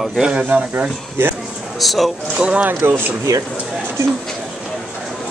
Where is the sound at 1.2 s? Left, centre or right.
Right.